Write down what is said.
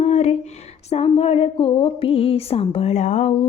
રે. સાંભળ ગોપી, સંભળાવું.